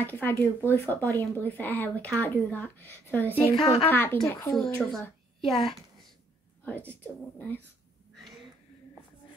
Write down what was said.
Like if I do blue for body and blue for hair, we can't do that. So the same colour can't be next to each other. Yeah. Oh, it just doesn't look nice.